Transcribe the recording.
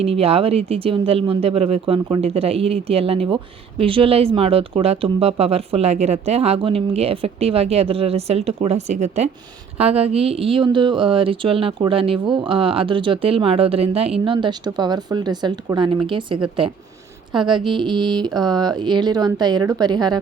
ನೀವು ಯಾವ ರೀತಿ ಜೀವನದಲ್ಲಿ ಮುಂದೆ ಬರಬೇಕು ಅಂದ್ಕೊಂಡಿದ್ದೀರಾ, ಈ ರೀತಿ ಎಲ್ಲ ನೀವು ವಿಜುವಲೈಸ್ ಮಾಡೋದು ಕೂಡ ತುಂಬ ಪವರ್ಫುಲ್ ಆಗಿರುತ್ತೆ ಹಾಗೂ ನಿಮಗೆ ಎಫೆಕ್ಟಿವ್ ಆಗಿ ಅದರ ರಿಸಲ್ಟ್ ಕೂಡ ಸಿಗುತ್ತೆ. ಹಾಗಾಗಿ ಈ ಒಂದು ರಿಚುವಲ್ನ ಕೂಡ ನೀವು ಅದ್ರ ಜೊತೇಲಿ ಮಾಡೋದ್ರಿಂದ ಇನ್ನೊಂದಷ್ಟು ಪವರ್ಫುಲ್ ರಿಸಲ್ಟ್ ಕೂಡ ನಿಮಗೆ ಸಿಗುತ್ತೆ. ಹಾಗಾಗಿ ಈ ಹೇಳಿರುವಂಥ ಎರಡು ಪರಿಹಾರ.